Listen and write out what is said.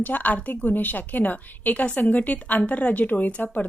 आर्थिक गुन्हे शाखेनं एका संघटित आंतरराज्य टोळीचा.